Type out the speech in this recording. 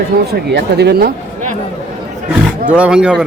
সমস্যা কি? একটা দিবেন না? জোড়া ভাঙ্গি হবে।